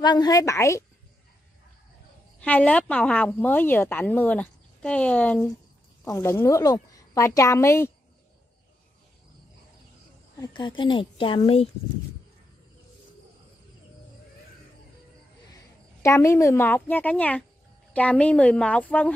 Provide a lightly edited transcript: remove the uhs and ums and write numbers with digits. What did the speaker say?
Vân Huế 7. Hai lớp màu hồng mới vừa tạnh mưa nè, cái còn đựng nước luôn. Và trà mi. Coi cái này trà mi. Trà mi 11 nha cả nhà. Trà mi 11, Vân.